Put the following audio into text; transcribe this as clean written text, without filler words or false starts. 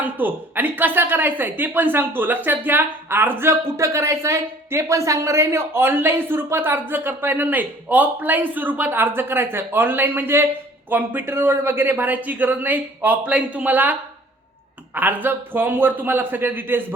सांगतो आणि कसा करायचा आहे ते पण सांगतो. लक्षात घ्या, अर्ज कुठं करायचा आहे ते पण सांगणार आहे. आणि ऑनलाईन स्वरूपात अर्ज करता येणार नाही, ऑफलाईन स्वरूपात अर्ज करायचा आहे. ऑनलाईन म्हणजे कॉम्प्युटरवर वगैरे भरायची गरज नाही. ऑफलाईन तुम्हाला अर्ज फॉर्मवर तुम्हाला सगळे डिटेल्स.